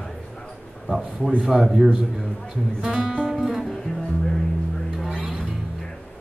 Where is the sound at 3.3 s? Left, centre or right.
Centre.